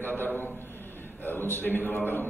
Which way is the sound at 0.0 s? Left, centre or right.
Left.